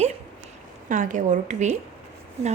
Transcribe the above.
ಹಾಗೆ ಹೊರಟ್ವಿ. ನಾವು.